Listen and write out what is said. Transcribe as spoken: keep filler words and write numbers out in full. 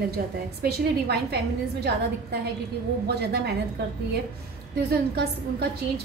लग जाता है। Specially divine feminines में ज़्यादा दिखता है क्योंकि वो बहुत ज़्यादा मेहनत करती है, तो इससे उनका उनका चेंज।